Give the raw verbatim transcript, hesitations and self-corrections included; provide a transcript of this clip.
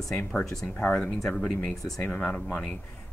same purchasing power. That means everybody makes the same amount of money.